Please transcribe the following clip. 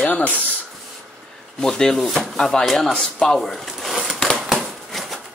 Havaianas, modelo Havaianas Power.